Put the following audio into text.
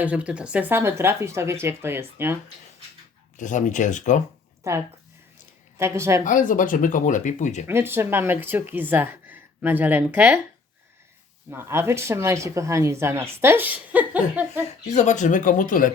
Żeby te same trafić, to wiecie, jak to jest, nie? Czasami ciężko, Tak. Także ale zobaczymy, komu lepiej pójdzie. My trzymamy kciuki za Madzialenkę. No, a wy trzymajcie, kochani, za nas też. I zobaczymy, komu tu lepiej.